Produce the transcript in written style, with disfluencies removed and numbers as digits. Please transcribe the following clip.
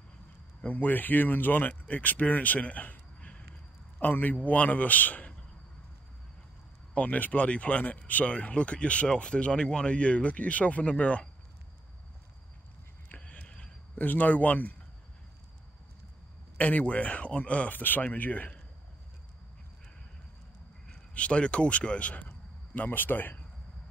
And we're humans on it, experiencing it. Only one of us on this bloody planet. So look at yourself. There's only one of you. Look at yourself in the mirror. There's no one anywhere on earth the same as you. Stay the course, guys. Namaste.